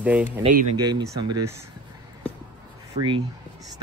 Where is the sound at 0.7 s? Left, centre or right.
Centre.